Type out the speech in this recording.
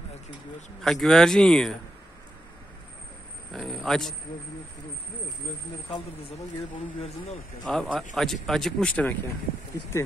Herkes güvercin. Ha, güvercin yiyor. Aç. Güvercinleri kaldırdığı zaman gelip onun güvercinini alır. Abi, acıkmış demek ya. Gitti.